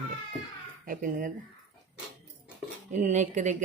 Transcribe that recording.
అయిపోయింది కదా. నెక్ దగ్గర.